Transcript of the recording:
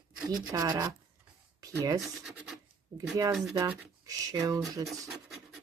gitara, pies, gwiazda, księżyc.